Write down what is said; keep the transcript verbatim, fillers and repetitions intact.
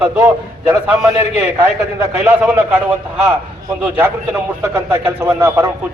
ಜನಸಾಮಾನ್ಯರಿಗೆ ಕಾಯಕದಿಂದ ಕೈಲಾಸವನ್ನ ಕಾಣುವಂತಹ ಒಂದು ಜಾಗೃತಿಯನ್ನು ಮೂಡಿಸ್ತಕ್ಕಂಥ ಕೆಲಸವನ್ನ ಪರಮ ಪೂಜ್ಯ.